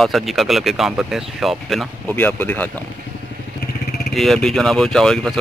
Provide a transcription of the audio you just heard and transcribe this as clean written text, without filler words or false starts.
साथ surgical club के काम करते हैं शॉप पे ना, वो भी आपको दिखाता हूँ। ये अभी जो ना वो चावल की फसल।